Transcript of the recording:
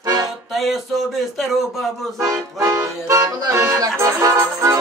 Та я собі стару бабу захватив. Вона.